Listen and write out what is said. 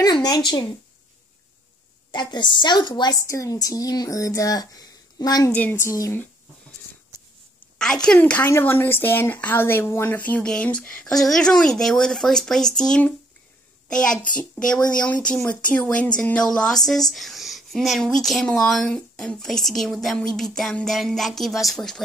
I'm going to mention that the Southwestern team, or the London team, I can kind of understand how they won a few games, because originally they were the first place team. They were the only team with 2 wins and no losses. And then we came along and faced a game with them. We beat them. Then that gave us first place.